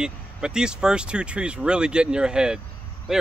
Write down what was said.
But these first two trees really get in your head. They